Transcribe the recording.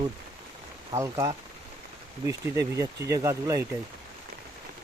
হালকা বৃষ্টিতে ভিজাচ্ছি যে গাছগুলো, এটাই।